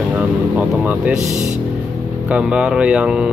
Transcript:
Dengan otomatis gambar yang